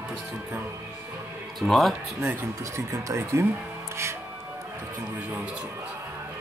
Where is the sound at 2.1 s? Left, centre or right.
Right.